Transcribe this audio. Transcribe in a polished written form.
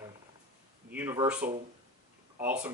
Universal awesome.